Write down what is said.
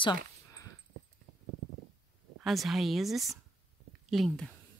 Só. As raízes, linda.